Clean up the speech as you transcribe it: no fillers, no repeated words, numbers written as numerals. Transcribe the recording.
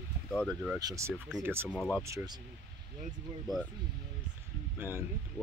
The other direction, see if we can get some more lobsters. But man,